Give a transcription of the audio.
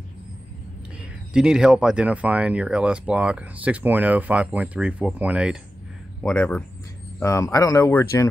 Do you need help identifying your LS block? 6.0, 5.3, 4.8, whatever. I don't know where Gen